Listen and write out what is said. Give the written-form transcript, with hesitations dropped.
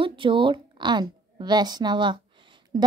जोड़ अन, वैष्णवा।